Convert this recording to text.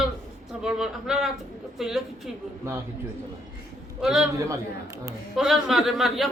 তারপর আপনারা তৈলে কিছুই না, কিছু হইতো না। ওনার দিলে মারিও না। হ্যাঁ। ওনার মারে মারিয়া।